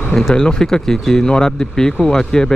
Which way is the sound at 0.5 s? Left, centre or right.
Centre.